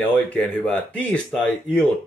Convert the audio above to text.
Ja oikein hyvää tiistai-iltaa.